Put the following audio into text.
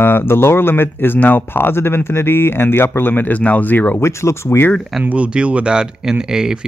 The lower limit is now positive infinity and the upper limit is now 0, which looks weird, and we'll deal with that in a few.